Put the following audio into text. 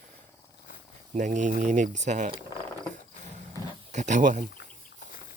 Nanginginig sa katawan.